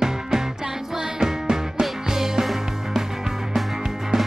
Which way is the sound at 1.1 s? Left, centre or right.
Centre.